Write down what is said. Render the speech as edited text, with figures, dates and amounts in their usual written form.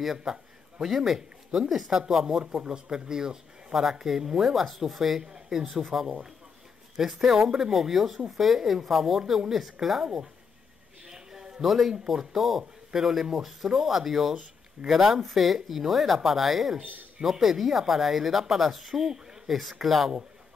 Abierta. Óyeme, ¿dónde está tu amor por los perdidos para que muevas tu fe en su favor? Este hombre movió su fe en favor de un esclavo. No le importó, pero le mostró a Dios gran fe y no era para él. No pedía para él, era para su esclavo.